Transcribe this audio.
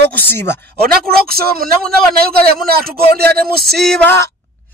Okusiiba, olunaku lw'okusiiba, munna Bannayuganda munaatugondera ne musiiba.